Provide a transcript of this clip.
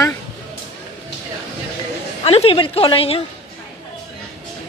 Anong favorite color niya?